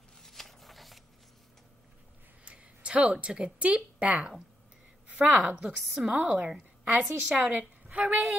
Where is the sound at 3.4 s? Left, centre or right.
Right.